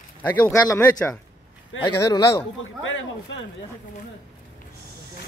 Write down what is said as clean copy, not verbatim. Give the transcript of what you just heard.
Hay que buscar la mecha. Hay que hacerle un lado. Espérenme, ya sé cómo es.